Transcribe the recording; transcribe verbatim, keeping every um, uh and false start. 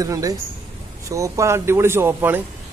Shop അടിപൊളി ഷോപ്പാണ്.